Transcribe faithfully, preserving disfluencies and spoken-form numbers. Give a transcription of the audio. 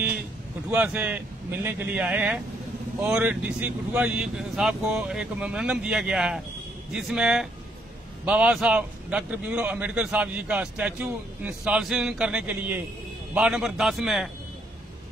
कठुआ से मिलने के लिए आए हैं और डीसी कठुआ जी साहब को एक मेमोरेंडम दिया गया है, जिसमें बाबा साहब डॉक्टर भीमराव अम्बेडकर साहब जी का स्टैचू इंस्टॉलेशन करने के लिए वार्ड नंबर दस में।